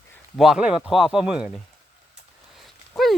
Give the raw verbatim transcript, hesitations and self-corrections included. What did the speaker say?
บอกเลยว่าท่อฝ่ามือนี่